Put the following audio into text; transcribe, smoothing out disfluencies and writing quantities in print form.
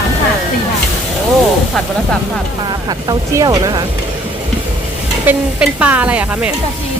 3 ถาด4 ถาด โอ้ผัดวันละ3 ถาดปลาผัดเต้าเจี้ยวนะคะ เป็นปลาอะไรอะคะแม่ ปลาจีน